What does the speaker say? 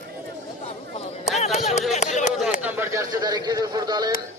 একটা সুযোগ ছিল 10 নম্বর জার্সিধারী খিদিরপুর দলের।